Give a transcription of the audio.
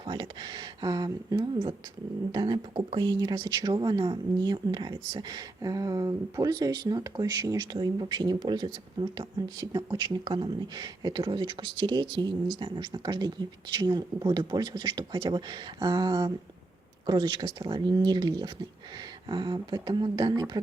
Хвалят. Ну вот, данная покупка, я не разочарована, мне нравится. Пользуюсь, но такое ощущение, что им вообще не пользуются, потому что он действительно очень экономный. Эту розочку стереть, я не знаю, нужно каждый день в течение года пользоваться, чтобы хотя бы розочка стала нерельефной. Поэтому данный продукт.